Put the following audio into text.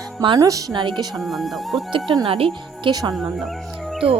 মানুষ নারীকে সম্মান দাও, প্রত্যেকটা নারীকে সম্মান দাও। তো।